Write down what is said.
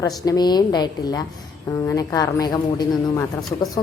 പ്രശ്നമേ ഉണ്ടായിട്ടില്ല. അങ്ങനെ കാർമേഘം മൂടി നിന്നു മാത്രം.